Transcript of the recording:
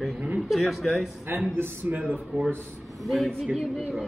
Cheers, guys. And the smell, of course, when it's getting